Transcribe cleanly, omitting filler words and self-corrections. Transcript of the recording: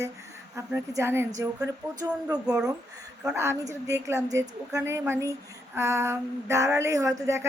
আপনারা কি জানেন যে ওখানে প্রচণ্ড গরম? কারণ আমি যেটা দেখলাম যে ওখানে মানে দাঁড়ালেই হয়তো দেখা।